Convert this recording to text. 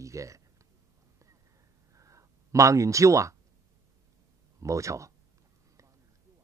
嘅。孟元超話：冇錯。